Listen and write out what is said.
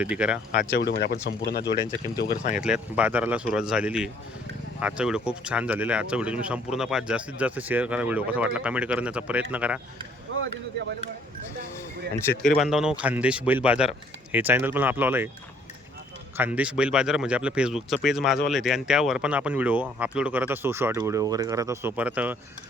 खरेदी करा. आजच्या व्हिडिओमध्ये आपण संपूर्ण जोड्यांच्या किमती वगैरे सांगितल्या आहेत. बाजाराला सुरुवात झालेली आहे. आजचा व्हिडिओ खूप छान झालेला आहे. आजचा व्हिडिओ तुम्ही संपूर्ण पाहा, जास्तीत जास्त शेअर करा. व्हिडिओ कसा वाटला कमेंट करण्याचा प्रयत्न करा. आणि शेतकरी बांधवांनो, खानदेश बैल बाजार हे चॅनल पण आपलं आहे. खानदेश बैल बाजार म्हणजे आपलं फेसबुकचं पेज माझंवालं आहे ते आणि त्यावर पण आपण व्हिडिओ अपलोड करत असतो, शॉर्ट व्हिडिओ वगैरे करत असतो. परत.